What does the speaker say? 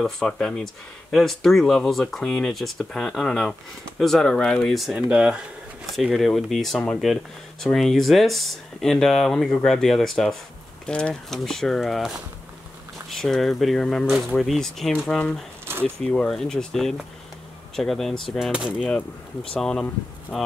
The fuck that means. It has 3 levels of clean. It just depends. I don't know. It was at O'Reilly's, and figured it would be somewhat good. So we're gonna use this, and let me go grab the other stuff. Okay, I'm sure everybody remembers where these came from. If you are interested, check out the Instagram, hit me up. I'm selling them.